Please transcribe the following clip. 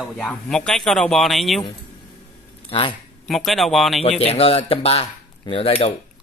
Một cái co đầu bò này nhiêu? Ai? Một cái đầu bò này nhiêu tiền? Chẹn thôi 130. Nếu đây đầu.